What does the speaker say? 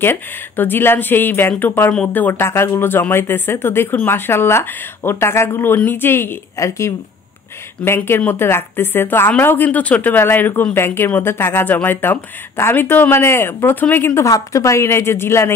তো জিলান সেই bank topper মধ্যে ওর টাকাগুলো জমাইতেছে। তো দেখুন মাশাআল্লাহ, ওর টাকাগুলো ও নিজেই আর কি ব্যাংকের মধ্যে রাখতেছে। তো আমরাও কিন্তু ছোটবেলায় এরকম ব্যাংকের মধ্যে টাকা জমাইতাম। তো আমি তো মানে প্রথমে কিন্তু ভাবতে পারি নাই যে জিলান।